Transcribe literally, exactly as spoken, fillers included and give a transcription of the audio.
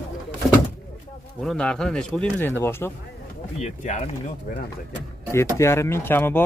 Buni narxini necha pul deymiz endi, boshliq? Yetti yarim mingdan o'tib beramiz, aka. Yetti yarim ming kami bor.